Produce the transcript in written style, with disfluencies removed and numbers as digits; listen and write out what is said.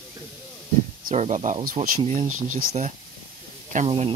Sorry about that, I was watching the engine just there. Camera went.